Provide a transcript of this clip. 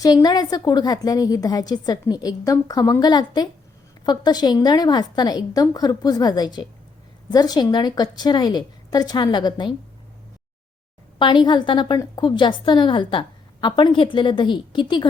शेंगदाण्याचं कूट घातल्याने ही दह्याची चटणी एकदम खमंग लागते. फक्त शेंगदाणे भाजताना एकदम खरपूस भाजायचे. जर शेंगदाणे कच्चे राहिले तर छान लागत नाही. पाणी घालताना पण खूप जास्त न घालता आपण घेतलेलं दही किती